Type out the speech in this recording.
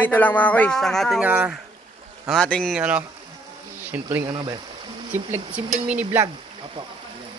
Dito lang mga koys, ang ating ano, simpleng ano ba yun? Simpleng mini vlog. Opo.